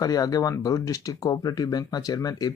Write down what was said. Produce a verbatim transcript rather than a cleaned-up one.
આગેવાન, Bharuch district cooperative બેંકના chairman એ.